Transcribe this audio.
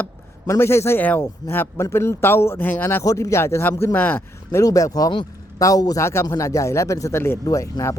มันไม่ใช่ไส้ L นะครับ มันเป็นเตาแห่งอนาคตที่อยากจะทำขึ้นมา ในรูปแบบของเตาอุตสาหกรรมขนาดใหญ่และเป็นสแตนเลสด้วยนะครับ